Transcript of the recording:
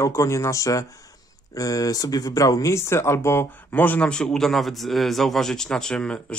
Okonie nasze sobie wybrały miejsce, albo może nam się uda nawet zauważyć, na czym